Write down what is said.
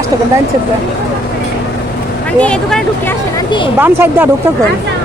ডাইন side. Aunty, এই দোকানে ঢুকে আসেন আন্টি। বাম সাইড দিয়ে ঢুকতে।